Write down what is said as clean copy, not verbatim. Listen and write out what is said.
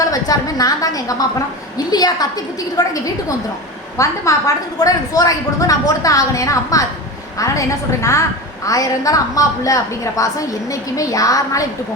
வச்சாலுமே நான் தாங்க எங்கள் அம்மா அப்பா இல்லையா கத்தி குத்திக்கிட்டு கூட எங்கள் வீட்டுக்கு வந்துடும். வந்து படுத்துக்கிட்டு கூட எனக்கு சோறாக்கி போடுங்க, நான் போட்டு தான் ஆகணும். ஏன்னா அம்மா அது. அதனால் என்ன சொல்கிறேன்னா, 1000 இருந்தாலும் அம்மா புள்ள அப்படிங்கிற பாசம் என்றைக்குமே யாருனாலும் விட்டு போக.